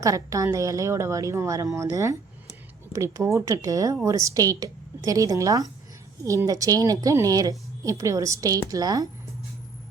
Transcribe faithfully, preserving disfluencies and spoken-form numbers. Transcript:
கரெக்டாக அந்த இலையோட வடிவம் வரும்போது இப்படி போட்டுட்டு ஒரு ஸ்ட்ரெயிட் தெரியுதுங்களா? இந்த செயினுக்கு நேரு இப்படி ஒரு ஸ்ட்ரெயிட்டில்.